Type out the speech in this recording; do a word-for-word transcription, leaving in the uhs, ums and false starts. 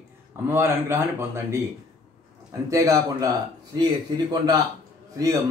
అమ్మవారి అనుగ్రహాన్ని పొందండి. అంతేకాకుండా శ్రీ సిరికొండ శ్రీ.